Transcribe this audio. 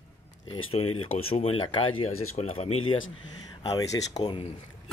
Esto, el consumo en la calle, a veces con las familias, a veces con